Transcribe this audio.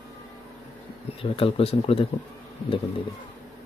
এবার ক্যালকুলেশন করে দেখুন, দেখুন দিয়ে দেবে।